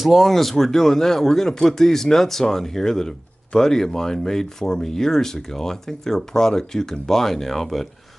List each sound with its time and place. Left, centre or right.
0.0 s speech: centre